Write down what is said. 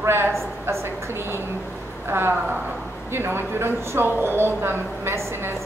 Dressed as a clean, you know, you don't show all the messiness.